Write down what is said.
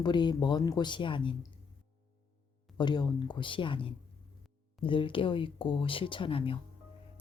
불이 먼 곳이 아닌, 어려운 곳이 아닌, 늘 깨어있고 실천하며.